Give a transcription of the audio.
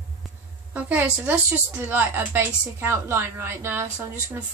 Okay, so that's just like a basic outline right now, so I'm just going to